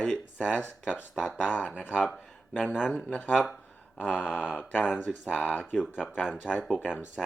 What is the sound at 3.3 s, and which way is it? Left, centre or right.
Speech, centre.